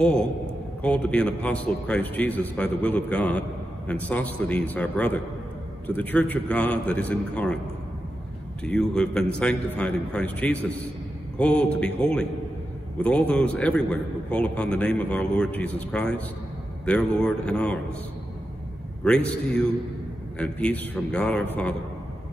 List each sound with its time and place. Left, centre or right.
0.8 s a man's voice: centre
8.6 s a man's voice: centre
19.0 s a man's voice: centre